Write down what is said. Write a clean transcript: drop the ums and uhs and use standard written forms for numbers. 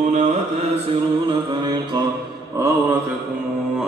وتأسرون فريقا. وأورثكم.